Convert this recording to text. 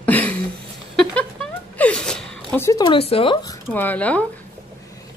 Ensuite, on le sort. Voilà.